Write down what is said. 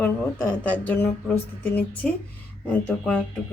করব, তার জন্য প্রস্তুতি নিচ্ছি। তো কয়েক টুকরো।